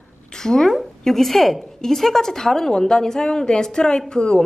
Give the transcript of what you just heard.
둘, 여기 셋. 이게 세 가지 다른 원단이 사용된 스트라이프.